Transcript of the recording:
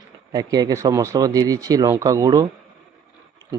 একে একে সব মশলাগুলো দিয়ে দিচ্ছি। লঙ্কা গুঁড়ো।